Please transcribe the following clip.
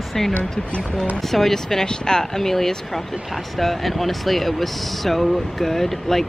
Say no to people. So I just finished at Amelia's Crafted Pasta, and honestly it was so good. Like,